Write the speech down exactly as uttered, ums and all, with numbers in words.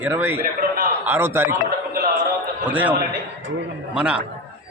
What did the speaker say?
ఇరవై ఆరో తారీఖు ఉదయం మన.